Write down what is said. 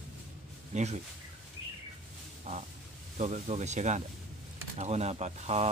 淋水，啊，做个斜干的，然后呢，把它。